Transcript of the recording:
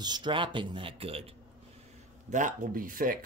Strapping that good. That will be fixed.